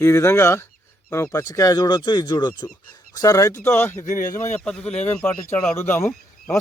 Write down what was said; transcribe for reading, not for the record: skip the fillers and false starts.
ఈ విధంగా మనం పచ్చికాయ చూడొచ్చు, ఇది చూడొచ్చు. ఒకసారి రైతుతో దీని యజమాన్య పద్ధతులు ఏమేమి పాటించాడో అడుగుదాము.